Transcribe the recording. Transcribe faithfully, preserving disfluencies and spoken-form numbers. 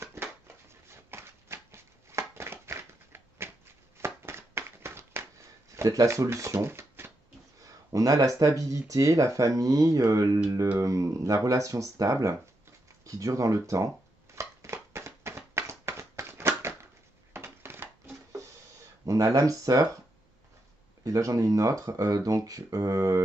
C'est peut-être la solution. On a la stabilité, la famille, euh, le, la relation stable qui dure dans le temps. On a l'âme sœur. Et là, j'en ai une autre. Euh, donc, euh,